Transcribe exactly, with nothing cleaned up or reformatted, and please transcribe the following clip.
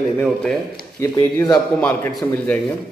लेने होते हैं। ये पेजेस आपको मार्केट से मिल जाएंगे।